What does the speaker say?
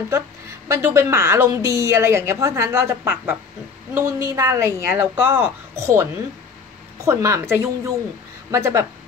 มันดูเป็นหมาอารมณ์ดีอะไรอย่างเงี้ยเพราะฉะนั้นเราจะปักแบบนู่นนี่นั่นอะไรอย่างเงี้ยแล้วก็ขนหมามันจะยุ่งยุ่งมันจะแบบ